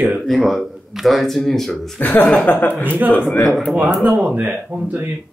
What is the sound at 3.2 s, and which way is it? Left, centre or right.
Speech, centre.